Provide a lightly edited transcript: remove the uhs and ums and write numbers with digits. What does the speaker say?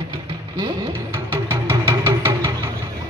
Eh?